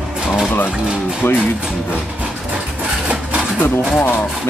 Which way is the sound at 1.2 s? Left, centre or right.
Left.